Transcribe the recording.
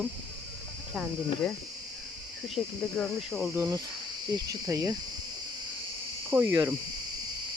Kendimce. Şu şekilde görmüş olduğunuz bir çıtayı koyuyorum.